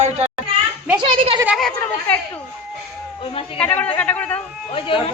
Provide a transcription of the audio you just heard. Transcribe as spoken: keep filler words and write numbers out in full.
মেশো এদিকে আসো, দেখা যাচ্ছে না মুখটা একটু। কাটা করে দাও, কাটা করে দাও।